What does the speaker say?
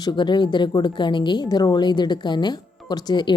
sugar വിതറി കൊടുക്കുകയാണെങ്കിൽ ഇത് റോൾ ചെയ്തെടുക്കാൻ കുറച്ച്